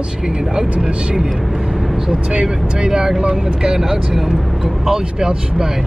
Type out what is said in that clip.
Ze gingen in de auto naar Sicilië. Dus al twee dagen lang met elkaar in de auto en dan komen al die speltjes voorbij.